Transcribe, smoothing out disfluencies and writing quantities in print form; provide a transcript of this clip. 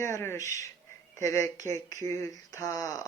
Yarış, tevekkül ta.